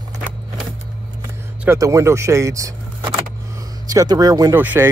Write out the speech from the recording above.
It's got the window shades. It's got the rear window shade.